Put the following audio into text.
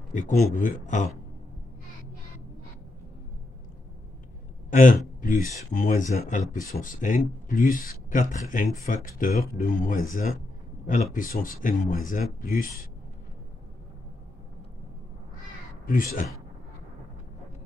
Est congru à 1 plus moins 1 à la puissance n plus 4n facteur de moins 1 à la puissance n moins 1 plus 1.